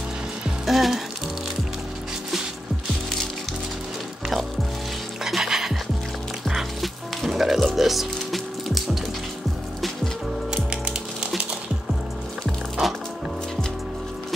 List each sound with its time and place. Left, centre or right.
0.7 s music: centre
5.2 s music: centre
10.5 s music: centre